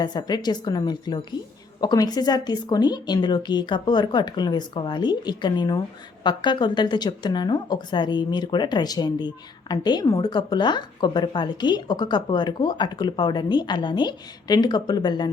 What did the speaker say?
Separate చేసుకున్న మిల్క్లోకి ఒక mixie jar తీసుకొని ఇందులోకి కప్పు వరకు అటుకులను వేసుకోవాలి. ఇక్కడ నేను పక్కా కొలతలతో చెప్తున్నాను, ఒకసారి మీరు కూడా ట్రై చేయండి. అంటే 3 కప్పుల కొబ్బరి పాలకి 1 కప్పు వరకు అటుకుల పౌడర్ని, అలానే 2 కప్పుల బెల్లాన్ని.